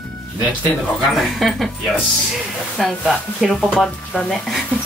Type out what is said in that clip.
できてんのか分かんない。よし。なんかヒロパパだね。